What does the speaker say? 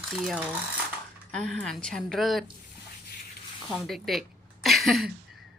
เจียว อาหารชั้นเลิศ ของเด็กๆ